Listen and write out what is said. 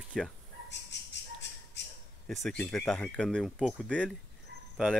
Aqui, ó. Esse aqui a gente vai estar arrancando um pouco dele para